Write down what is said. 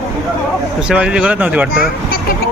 दुसऱ्या बाजूची गरज नव्हती वाटतं.